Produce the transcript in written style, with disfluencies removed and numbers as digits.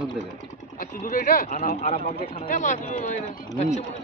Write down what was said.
একটু দূরে এটা? হ্যাঁ, মাছ দুটো নয় না।